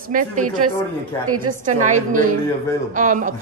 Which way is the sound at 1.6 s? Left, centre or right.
Right.